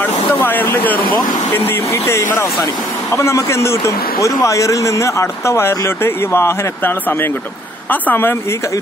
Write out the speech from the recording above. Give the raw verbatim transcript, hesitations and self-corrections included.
അടുത്ത വയറിൽ കയറുമ്പോൾ എന്ത് ചെയ്യും? ഈ ടൈമർ അവസാനിക്കും. അപ്പൊ നമുക്ക് എന്ത് കിട്ടും? ഒരു വയറിൽ നിന്ന് അടുത്ത വയറിലോട്ട് ഈ വാഹനം എത്താനുള്ള സമയം കിട്ടും. ആ സമയം ഈ.